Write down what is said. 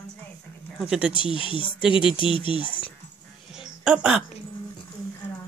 Look at the teethies. Look at the teethies. Up, up.